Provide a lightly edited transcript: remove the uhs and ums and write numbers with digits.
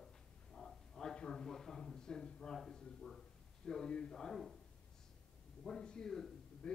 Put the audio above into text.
I term more common sense practices were still used. What do you see the big